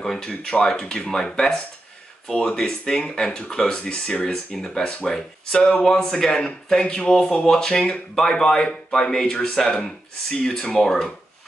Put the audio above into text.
Going to try to give my best for this thing and to close this series in the best way. So once again, thank you all for watching. Bye bye, bye Major 7. See you tomorrow.